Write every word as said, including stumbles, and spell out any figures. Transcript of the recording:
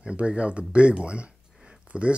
And break out the big one. For this.